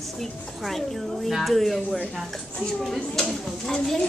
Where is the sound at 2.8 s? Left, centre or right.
Centre.